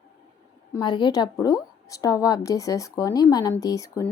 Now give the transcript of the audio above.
మరిగేటప్పుడు stove off చేసేసుకొని మనం తీసుకున్న.